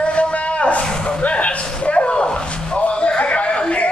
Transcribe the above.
A mask. A mask? Yeah. Oh, I got.